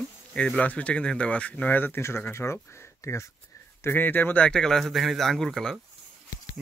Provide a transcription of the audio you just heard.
এই ব্লাউজ পিসটা কিন্তু এখানে দেওয়া আছে 9300 টাকা সরব, ঠিক আছে। তো এখানে এটার মধ্যে একটা কালার আছে, দেখেন এই যে আঙ্গুর কালার।